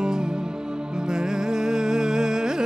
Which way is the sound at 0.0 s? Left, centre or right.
Centre.